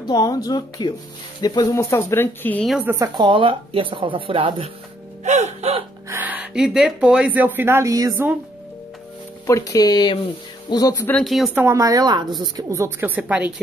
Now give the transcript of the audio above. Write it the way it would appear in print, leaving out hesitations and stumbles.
Aqui. Depois vou mostrar os branquinhos da sacola. E a sacola tá furada. E depois eu finalizo, porque os outros branquinhos estão amarelados. Os outros que eu separei, que